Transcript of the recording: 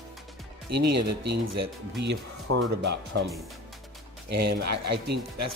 any of the things that we have heard about coming. And I think that's